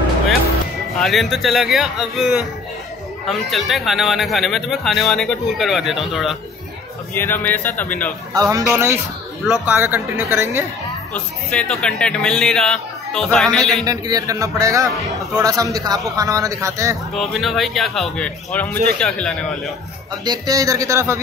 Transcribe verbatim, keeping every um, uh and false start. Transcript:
आर्यन तो चला गया, अब हम चलते हैं खाना वाना खाने में। तो मैं खाने वाने का टूर करवा देता हूँ थोड़ा। अब ये रहा मेरे साथ अभिनव। अब हम दोनों इस ब्लॉग को आगे कंटिन्यू करेंगे। उससे तो कंटेंट मिल नहीं रहा, तो तो फिर हमें finally content create करना पड़ेगा। अब थोड़ा सा हम दिखा आपको खाना वाना दिखाते हैं। तो अभिनव भाई क्या खाओगे और हम मुझे क्या खिलाने वाले हो? अब देखते हैं इधर की तरफ अभी।